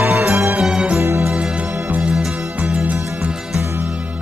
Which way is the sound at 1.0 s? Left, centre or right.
Right.